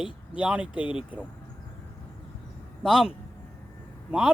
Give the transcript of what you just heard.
தியானிக்க இருக்கிறோம். நாம்.